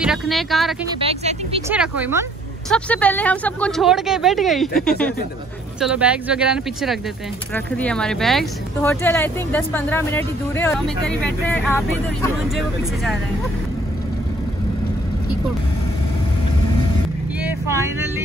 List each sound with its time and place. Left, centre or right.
0.0 s speech: centre
0.8 s speech: centre
1.7 s speech: centre
2.7 s speech: centre
17.4 s speech: centre